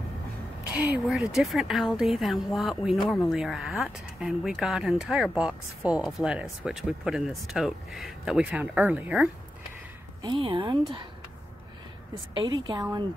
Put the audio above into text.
Okay, we're at a different Aldi than what we normally are at, and we got an entire box full of lettuce, which we put in this tote that we found earlier. And this 80-gallon